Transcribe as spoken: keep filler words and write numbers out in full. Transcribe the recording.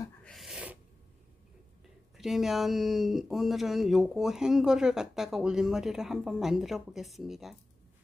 그러면 오늘은 요거 행거를 갖다가 올림머리를 한번 만들어 보겠습니다.